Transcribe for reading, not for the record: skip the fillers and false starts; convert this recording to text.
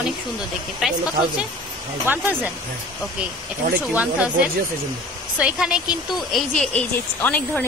অনেক সুন্দর দেখতে। প্রাইস কত হচ্ছে? 1000। ওকে, এটা হচ্ছে 1000। সো এখানে কিন্তু এই যে অনেক ধরনের।